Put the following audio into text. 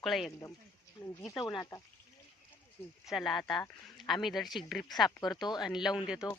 मोकळं एकदम भिजवून आता. चला आता आम्ही दर्शिक ड्रीप साफ करतो आणि लावून देतो.